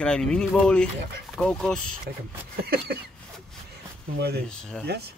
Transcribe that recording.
Kleine mini-bolie, kokos. Kijk hem. Mooi ding. Dus, Yes?